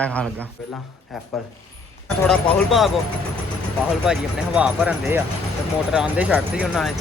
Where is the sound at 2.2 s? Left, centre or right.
Centre.